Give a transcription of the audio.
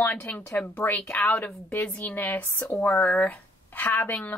Wanting to break out of busyness or having